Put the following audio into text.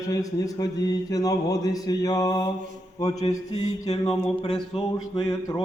Снисходите на воды сия, очистительному пресущную.